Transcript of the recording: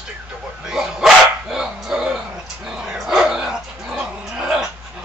Stick to what they know.